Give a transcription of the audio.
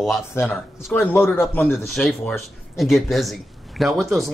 A lot thinner. Let's go ahead and load it up onto the Shavehorse and get busy. Now with those